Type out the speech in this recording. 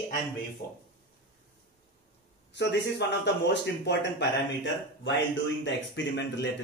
And waveform. So this is one of the most important parameter while doing the experiment related.